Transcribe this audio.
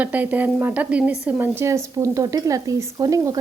అయితే అనమాట. దీన్ని మంచిగా స్పూన్ తోటి ఇట్లా తీసుకొని ఇంకొక.